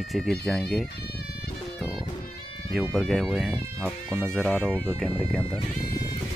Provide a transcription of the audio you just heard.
नीचे गिर जाएंगे। तो ये ऊपर गए हुए हैं, आपको नज़र आ रहा होगा कैमरे के अंदर।